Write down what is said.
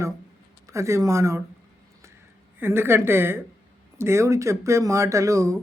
ప్రతి మానవుడు. ఎందుకంటే దేవుడు చెప్పే మాటలు.